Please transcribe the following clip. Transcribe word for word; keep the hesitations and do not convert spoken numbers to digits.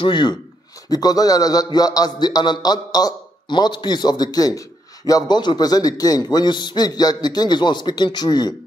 Through you. Because now you are, you are as the, an, an, a mouthpiece of the king. You have gone to represent the king. When you speak, you are, the king is one speaking through you.